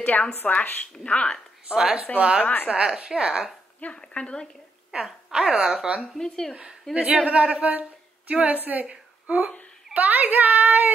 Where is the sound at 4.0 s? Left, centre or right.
Centre.